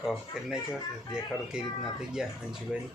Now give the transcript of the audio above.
કરી નાખ્યો છે. દેખાડો કઈ રીતના થઈ ગયા અંશુભાઈ.